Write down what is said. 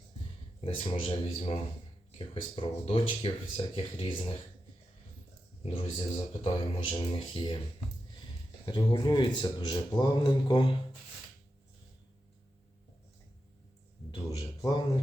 Десь, може, візьму якихось проводочків всяких різних. Друзів запитаю, може, в них є. Регулюється дуже плавненько. Дуже плавненько.